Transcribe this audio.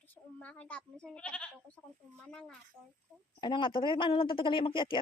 Sa uma kagapon sa nagkadto ko sa kung uma nangatol ko. Ay na nga to, ano lang tatagali makiaki.